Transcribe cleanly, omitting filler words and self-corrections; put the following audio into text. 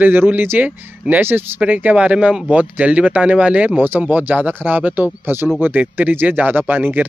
ज़रूर लीजिए। Next spray के बारे में हम बहुत जल्दी बताने वाले हैं। मौसम बहुत ज़्यादा ख़राब है तो फसलों को देखते रहिए, ज़्यादा पानी गिर।